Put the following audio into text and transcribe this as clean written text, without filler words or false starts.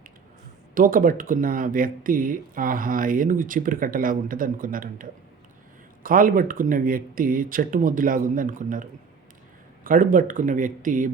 తోక పట్టుకున్న వ్యక్తి ఆహా ఏనుగు చీపురు కట్టలాగా ఉంటుంది అనుకున్నారంట. కాలు పట్టుకున్న వ్యక్తి చెట్టు మొద్దులాగుంది అనుకున్నారు. కడుపు పట్టుకున్న వ్యక్తి.